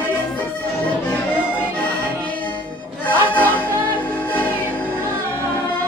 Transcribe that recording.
Às portas do tribunal.